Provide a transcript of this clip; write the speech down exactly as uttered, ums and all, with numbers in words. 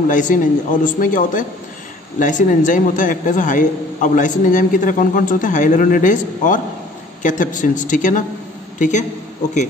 Lysine, और उसमें क्या होता है, लाइसिन एंजाइम होता है act as high. अब लाइसिन एंजाइम की तरह कौन कौन से होते हैं, हाइलुरोनिडेज और कैथेप्सिन्स, ठीक है ना, ठीक है, ओके।